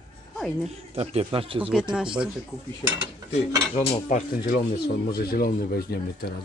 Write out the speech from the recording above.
Fajny. Ta 15 Po zł 15. Kubeczek kupi się. Ty, żono, patrz ten zielony, może zielony weźmiemy teraz.